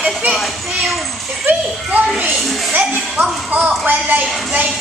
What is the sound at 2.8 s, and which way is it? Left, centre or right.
A woman's voice, right.